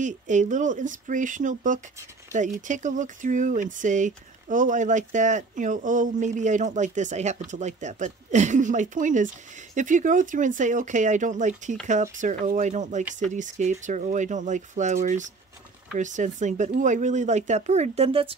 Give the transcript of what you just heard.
A little inspirational book that you take a look through and say, oh, I like that, you know, oh, maybe I don't like this, I happen to like that. But my point is, if you go through and say, okay, I don't like teacups, or oh, I don't like cityscapes, or oh, I don't like flowers or stenciling, but oh, I really like that bird, then that's